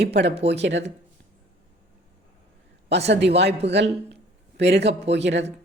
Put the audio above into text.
வெளிப்பட போகிறது. வசதி வாய்ப்புகள் பெருகப் போகிறது.